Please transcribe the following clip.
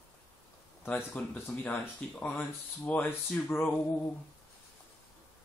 3 Sekunden bis zum Wiedereinstieg. 1, 2, 0.